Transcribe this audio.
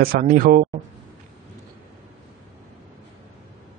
आसानी हो।